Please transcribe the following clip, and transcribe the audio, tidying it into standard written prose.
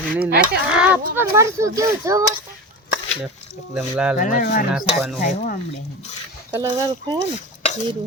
નહીં નાખ. હા પપ્પા, મરચું કેવું જોવો. લ્યો, એકદમ લાલ મરચું નાખવાનું છે. કલર વાળું થાય ને જીરું.